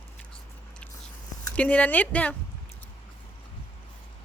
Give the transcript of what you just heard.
กินทีละนิดเนี่ย